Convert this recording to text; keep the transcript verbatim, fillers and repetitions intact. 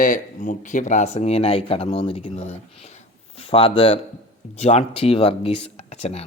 മുഖ്യ പ്രാസംഗികനായി കടന്നു വന്നിരിക്കുന്നത് ഫാദർ ജോൺ ടി വർഗീസ് അച്ഛനാണ്.